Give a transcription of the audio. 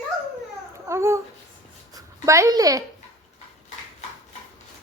ಅಗೋ ಬೈಲೆ.